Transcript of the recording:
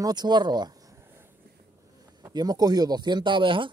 8 varroas. Y hemos cogido 200 abejas.